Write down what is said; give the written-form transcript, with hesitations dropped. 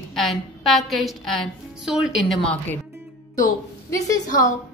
and packaged and sold in the market. So this is how